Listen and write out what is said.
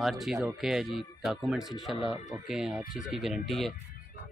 हर चीज़ okay है जी, documents इंशाल्लाह okay हैं, हर चीज़ की गारंटी है।